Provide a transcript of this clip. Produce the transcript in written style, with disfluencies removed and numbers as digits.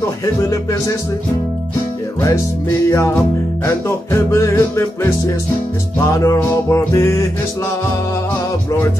To heavenly places. He raised me up and to heavenly places. His banner over me, His love. Glory.